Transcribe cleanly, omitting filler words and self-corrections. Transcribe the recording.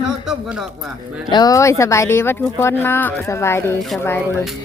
ต้มกันดอกว่ะ โดยสบายดีวัดทุกคนเนาะสบายดีสบายดี